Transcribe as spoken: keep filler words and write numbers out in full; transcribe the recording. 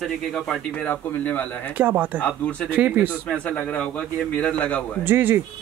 तरीके का party wear आपको मिलने वाला है। क्या बात है। आप दूर से देखेंगे तो उसमें ऐसा लग रहा होगा कि ये मिरर लगा हुआ है। जी जी।